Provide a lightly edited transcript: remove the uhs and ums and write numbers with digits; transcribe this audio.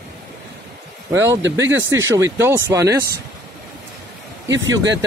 Well, the biggest issue with those one is, if you get